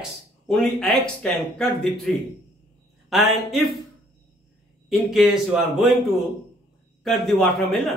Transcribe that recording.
Only axe can cut the tree. And if in case you are going to cut the watermelon,